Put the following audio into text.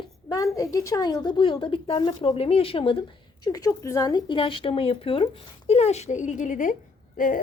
Ben geçen yılda bu yılda bitlenme problemi yaşamadım. Çünkü çok düzenli ilaçlama yapıyorum. İlaçla ilgili de